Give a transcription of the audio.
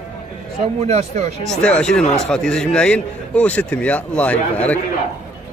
سمونا 26. 26 ونص خاوتي، 2 ملايين و600، الله يبارك.